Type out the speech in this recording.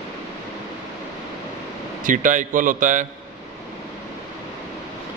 Theta equal होता है।